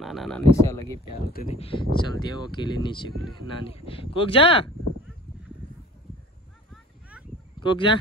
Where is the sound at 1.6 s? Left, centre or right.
Left.